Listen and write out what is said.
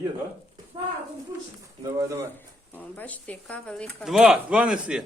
Є, да? Так, там. Давай, давай. О, бачите, яка велика. Два, два неси.